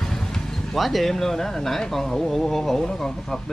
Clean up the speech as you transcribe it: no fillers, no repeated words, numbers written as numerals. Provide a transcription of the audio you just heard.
Quá trời im luôn đó, hồi nãy còn hụ hụ hụ hụ nó còn hụp hụp.